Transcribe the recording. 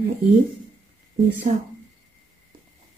Ý như sau.